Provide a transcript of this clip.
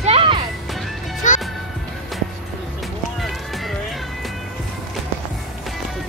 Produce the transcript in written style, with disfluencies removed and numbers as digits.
Dad! Put some water, just put her in.